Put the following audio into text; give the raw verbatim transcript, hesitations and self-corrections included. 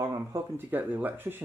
I'm hoping to get the electrician.